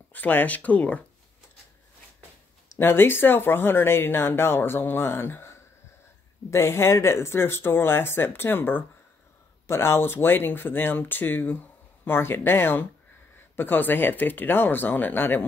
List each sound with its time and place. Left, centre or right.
0.1 s speech: left
2.8 s speech: left